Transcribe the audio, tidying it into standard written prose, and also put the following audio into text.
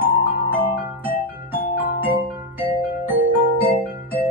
(no speech)